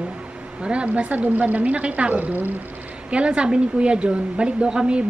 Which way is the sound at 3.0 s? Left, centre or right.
Right.